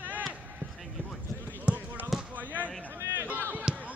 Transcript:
Venga, voy. Por abajo, ayer.